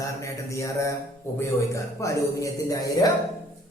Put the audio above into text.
സാധാരണയായിട്ട് എന്ത് ചെയ്യാറ്? ഉപയോഗിക്കാറ്. അപ്പൊ അലൂമിനിയത്തിന്റെ അയിര്.